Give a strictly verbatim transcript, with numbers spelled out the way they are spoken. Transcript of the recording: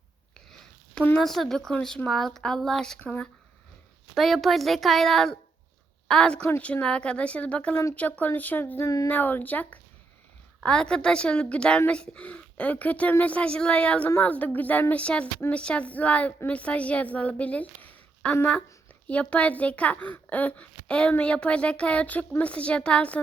Bu nasıl bir konuşma Allah aşkına? Ben yapay zekayla az, az konuşun arkadaşlar. Bakalım çok konuşunca ne olacak? Arkadaşlar, güzel mes- kötü mesajlar yazmaz da güzel mesaj, mesajlar mesaj yazılabilir. Ama yapay zeka, eğer yapay zekaya çok mesaj atarsanız.